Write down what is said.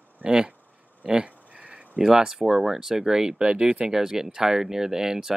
These last four weren't so great, but I do think I was getting tired near the end, so